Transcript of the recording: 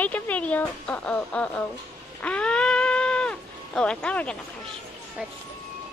Make a video. Uh-oh, uh-oh. Ah! Oh, I thought we were gonna crash. Let's.